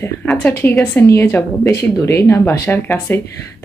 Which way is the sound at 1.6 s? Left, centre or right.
Left.